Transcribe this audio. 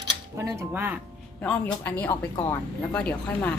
เพราะเนื่องจากว่าแม่อ้อมยกอันนี้ออกไปก่อน แล้วก็เดี๋ยวค่อยมา